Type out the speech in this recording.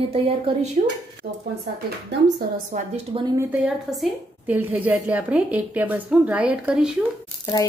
તૈયાર કરીશું તો પણ શાક એકદમ સરસ સ્વાદિષ્ટ બનીને તૈયાર થશે. તેલ થઈ જાય એટલે આપણે 1 ટેબલ સ્પૂન રાઈ એડ કરીશું. રાઈ.